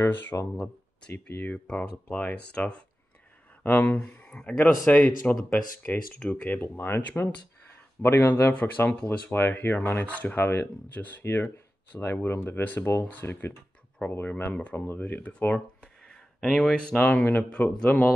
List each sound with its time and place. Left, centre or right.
0.0 s speech: left
1.2 s speech: centre
8.0 s speech: left
11.2 s speech: left
15.8 s a sound: centre
16.7 s speech: centre